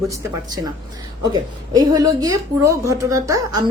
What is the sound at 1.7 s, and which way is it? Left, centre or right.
Speech, centre.